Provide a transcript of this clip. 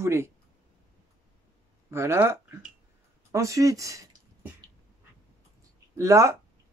Voulez. Voilà. Ensuite, là,